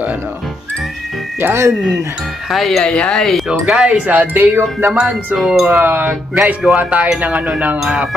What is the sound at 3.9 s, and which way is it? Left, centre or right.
Music, right.